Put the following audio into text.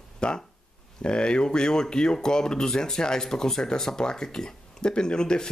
Tá? Eu aqui eu cobro R$ 200 para consertar essa placa aqui, dependendo do defeito.